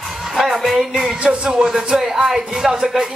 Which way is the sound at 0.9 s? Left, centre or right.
Centre.